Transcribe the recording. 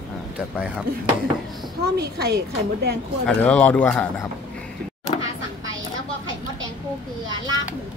จัดไปครับนี่ พ่อมีไข่มดแดงคั่ว เดี๋ยวเรารอดูอาหารนะครับ ลูกค้าสั่งไปแล้วก็ไข่มดแดงคู่เกลือลาบหมู